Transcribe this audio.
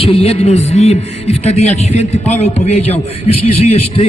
Się jedno z Nim i wtedy, jak święty Paweł powiedział, już nie żyjesz ty,